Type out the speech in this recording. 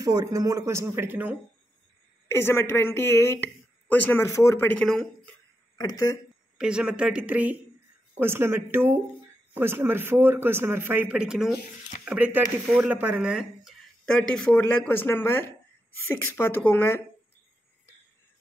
4, இந்த மூணு கொஸ்டின் படிக்கணும். Page number 28 question number 4 படிக்கணும். அடுத்து page number 33 question number 2, question number 4, question number 5 படிக்கணும். அப்படியே 34இல் பாருங்கள். 34இல் கொஸ்டின் நம்பர் 6 பார்த்துக்கோங்க.